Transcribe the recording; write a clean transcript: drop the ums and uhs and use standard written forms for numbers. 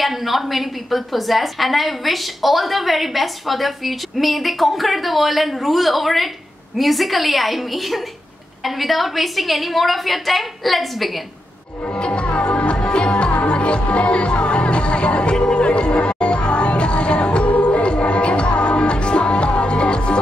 And not many people possess, and I wish all the very best for their future. May they conquer the world and rule over it, musically I mean. And without wasting any more of your time, let's begin.